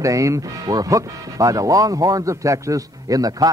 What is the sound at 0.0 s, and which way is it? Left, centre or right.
Speech, right.